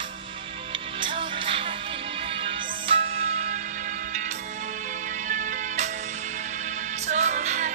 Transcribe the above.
Total happiness. Total.